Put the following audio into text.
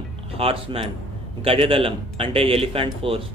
Horse man, గజదళం అంటే elephant force.